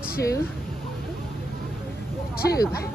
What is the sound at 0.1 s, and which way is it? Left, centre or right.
Speech, left.